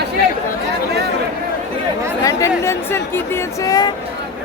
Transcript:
অ্যাটেন্ডেন্সের কি দিয়েছে?